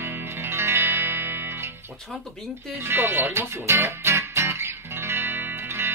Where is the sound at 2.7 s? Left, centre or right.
Right.